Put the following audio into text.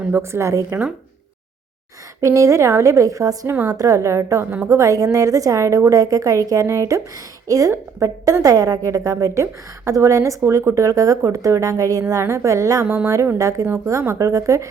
ബോക്സിൽ അറിയിക്കണം. പിന്നെ ഇത് രാവിലെ ബ്രേക്ക്ഫാസ്റ്റിന് മാത്രമല്ല കേട്ടോ, നമുക്ക് വൈകുന്നേരത്ത് ചായയുടെ കൂടെയൊക്കെ കഴിക്കാനായിട്ടും ഇത് പെട്ടെന്ന് തയ്യാറാക്കിയെടുക്കാൻ പറ്റും. അതുപോലെ തന്നെ സ്കൂളിൽ കുട്ടികൾക്കൊക്കെ കൊടുത്തു വിടാൻ കഴിയുന്നതാണ്. അപ്പോൾ എല്ലാ അമ്മമാരും ഉണ്ടാക്കി നോക്കുക. മക്കൾക്കൊക്കെ.